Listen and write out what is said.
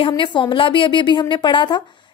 हमने फॉर्मूला भी अभी अभी हमने पढ़ा था।